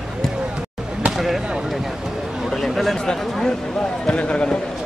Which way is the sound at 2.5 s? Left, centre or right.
Centre.